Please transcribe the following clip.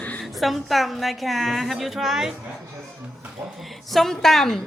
ส้มตำนะคะ Have you tried ส้มตำ?